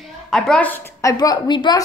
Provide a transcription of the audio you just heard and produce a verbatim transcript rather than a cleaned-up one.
I brushed, I brought, we brushed.